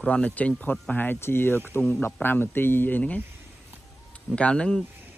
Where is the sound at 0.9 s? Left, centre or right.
Left.